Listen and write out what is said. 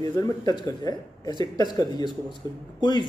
Eraser में touch कर जाए, ऐसे टच कर दीजिए इसको, बस कोई।